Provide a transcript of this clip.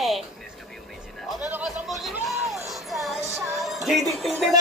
O, meron ka 10,000! JD,